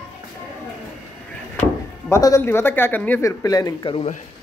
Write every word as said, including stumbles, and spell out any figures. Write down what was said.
बता जल्दी बता क्या करनी है, फिर प्लानिंग करूँ मैं।